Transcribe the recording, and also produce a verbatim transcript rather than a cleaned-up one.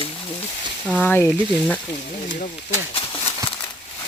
ആ എലി തിന്ന്.